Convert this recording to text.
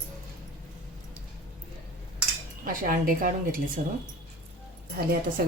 असे अंडे काढून घेतले सर्व. झाले आता सगळे.